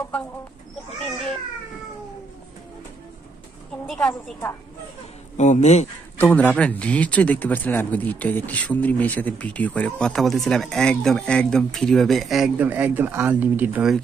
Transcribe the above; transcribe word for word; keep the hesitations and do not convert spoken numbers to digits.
हिंदी हिंदी कहाँ से सीखा? ও মেয়ে। তো বন্ধুরা, আপনারা নিশ্চয়ই দেখতে পাচ্ছিলেন আমি কিন্তু একটু আগে একটি সুন্দরী মেয়ের সাথে ভিডিও করে কথা বলতেছিলাম, একদম একদম ফ্রিভাবে, একদম একদম আনলিমিটেড ভাবে।